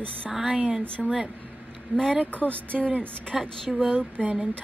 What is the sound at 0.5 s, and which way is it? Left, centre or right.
Speech, right.